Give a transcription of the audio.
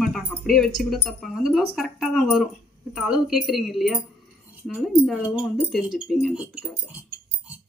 மாட்டாங்க, அப்படியே வச்சு கூட தைப்பாங்க. அந்த ப்ளவுஸ் கரெக்டாக தான் வரும். பட் அளவு கேட்குறீங்க இல்லையா, அதனால இந்த அளவும் வந்து தெரிஞ்சுப்பீங்கன்றதுக்காக.